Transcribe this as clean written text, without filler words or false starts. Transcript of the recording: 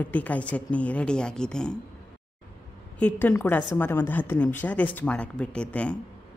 ಗಟ್ಟಿಕಾಯಿ ಚಟ್ನಿ ರೆಡಿಯಾಗಿದೆ. ಹಿಟ್ಟನ್ನು ಕೂಡ ಸುಮಾರು ಒಂದು 10 ನಿಮಿಷ ರೆಸ್ಟ್ ಮಾಡೋಕ್ಕೆ ಬಿಟ್ಟಿದ್ದೆ.